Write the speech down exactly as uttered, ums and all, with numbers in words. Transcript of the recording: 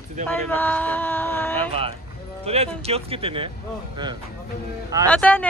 バイバイ。バイバイ。とりあえず気をつけてね。うん。またね。